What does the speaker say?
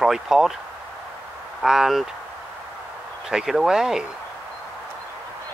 Tripod and take it away.